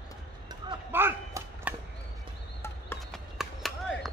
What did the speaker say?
慢。